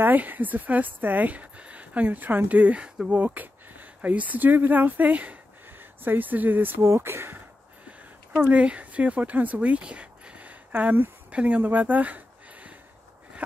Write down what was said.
Today is the first day I'm going to try and do the walk I used to do with Alfie. So I used to do this walk probably 3 or 4 times a week, depending on the weather.